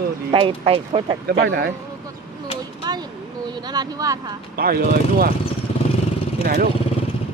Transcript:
ไปเขาจะ แล้วบ้านไหน หนูบ้านหนูอยู่นราธิวาสค่ะ ไปเลยนู่นที่ไหนลูก?